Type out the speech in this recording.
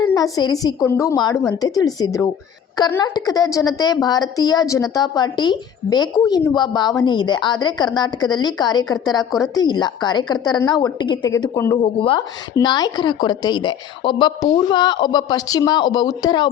ಸೇರಿಸಿಕೊಂಡು ಮಾಡುವಂತೆ ತಿಳಿಸಿದರು. ಕರ್ನಾಟಕದ ಜನತೆ ಭಾರತೀಯ ಜನತಾ ಪಾರ್ಟಿ ಬೇಕು ಎನ್ನುವ ಭಾವನೆ ಇದೆ. ಆದರೆ ಕರ್ನಾಟಕದಲ್ಲಿ ಕಾರ್ಯಕರ್ತರ ಕೊರತೆ ಇಲ್ಲ. ಕಾರ್ಯಕರ್ತರನ್ನ ಒಟ್ಟಿಗೆ ತೆಗೆದುಕೊಂಡು ಹೋಗುವ ನಾಯಕರ ಕೊರತೆ ಇದೆ. ಒಬ್ಬ ಪೂರ್ವ, ಒಬ್ಬ ಪಶ್ಚಿಮ, ಒಬ್ಬ ಉತ್ತರ.